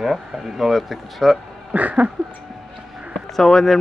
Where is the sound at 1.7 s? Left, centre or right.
Right.